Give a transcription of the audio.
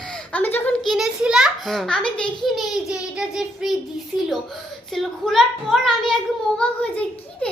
আমি যখন কিনেছিলাম, আমি দেখিনি যে এটা যে ফ্রি দিছিল। সেগুলো খোলার পর আমি একদম অবাক হয়ে যাই, কি।